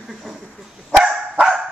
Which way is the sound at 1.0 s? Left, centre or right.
Centre.